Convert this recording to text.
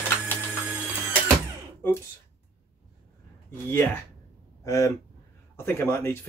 Oops. Yeah. I think I might need to